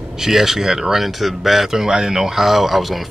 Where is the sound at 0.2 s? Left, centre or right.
Centre.